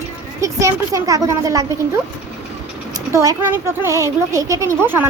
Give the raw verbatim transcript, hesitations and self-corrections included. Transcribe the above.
ঠিক same to same কাগজ আমাদের লাগবে কিন্তু। তো এখন আমি প্রথমে এগুলোকে কেটে নিব সমান।